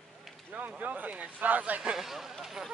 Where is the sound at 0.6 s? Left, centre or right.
Right.